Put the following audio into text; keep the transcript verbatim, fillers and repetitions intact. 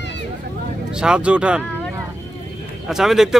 সাহায্য উঠান। আচ্ছা, আমি দেখতে।